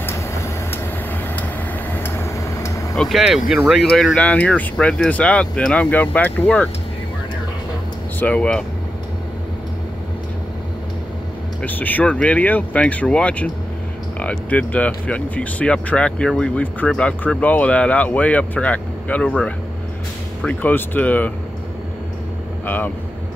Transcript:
Okay, we'll get a regulator down here, spread this out, then I'm going back to work. So, it's a short video. Thanks for watching. I did, if you see up track there, I've cribbed all of that out way up track. Got over pretty close to